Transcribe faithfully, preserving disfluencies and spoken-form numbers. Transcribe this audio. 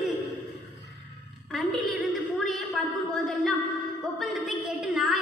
அன்றிலிருந்து பூனையை பார்க்கும் போதெல்லாம் ஒப்பந்தத்தை கேட்டு நாய்.